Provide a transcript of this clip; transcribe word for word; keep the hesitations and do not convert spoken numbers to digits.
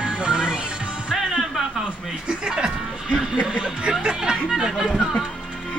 And I'm back, housemates.